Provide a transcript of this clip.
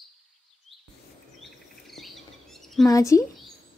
माँ जी।